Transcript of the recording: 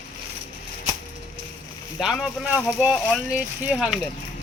দাম আপোনাৰ হ'ব অনলি 300।